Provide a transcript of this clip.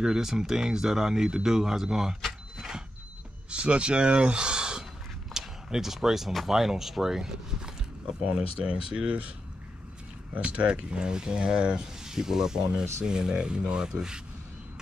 There's some things that I need to do. How's it going? Such as I need to spray some vinyl spray up on this thing. See this? That's tacky, man. We can't have people up on there seeing that, you know, after.